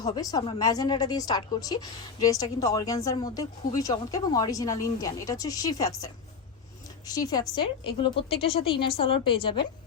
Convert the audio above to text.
হবে। সো আমরা ম্যাজেন্ডাটা দিয়ে স্টার্ট করছি। ড্রেসটা কিন্তু অর্গ্যানজার মধ্যে খুবই চমৎকার এবং অরিজিনাল ইন্ডিয়ান। এটা হচ্ছে শিফ অ্যাপসের। এগুলো প্রত্যেকটার সাথে ইনার সালোয়ার পেয়ে যাবেন।